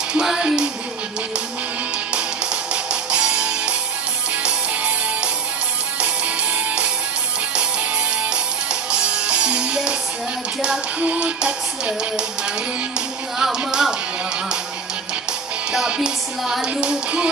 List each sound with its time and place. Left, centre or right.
0.1 s music: centre
2.1 s music: centre
8.9 s music: centre
11.0 s music: right
13.4 s music: centre
15.7 s music: centre